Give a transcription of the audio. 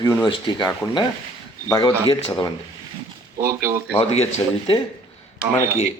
University కాకుండా భగవద్గీత చదవండి. Okay. Bhagavad Gita చదివితే మనకి.